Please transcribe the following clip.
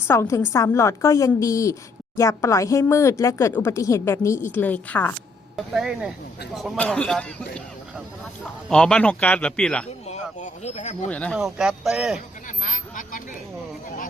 2-3 หลอดก็ยังดี อย่าปล่อยให้มืดและเกิดอุบัติเหตุแบบนี้อีกเลยค่ะ เต้เนี่ยคนมาของกัด อ๋อบ้านของการเหรอพี่ล่ะ มาของกัดเต้